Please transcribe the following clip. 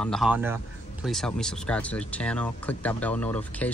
On the Honda, please help me subscribe to the channel, click that bell notification.